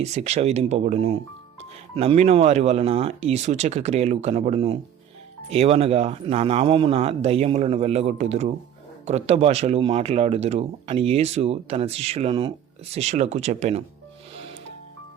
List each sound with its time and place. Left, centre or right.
0.0 s speech: right